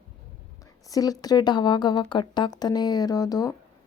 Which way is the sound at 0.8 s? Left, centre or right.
Centre.